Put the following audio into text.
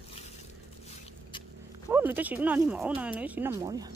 Ô, nó chỉ nó đi mỏ nó chỉ nó mỏ.